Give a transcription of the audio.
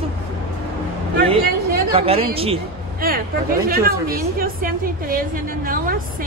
Porque pra garantir. É, porque geralmente o 113 ele não aceita.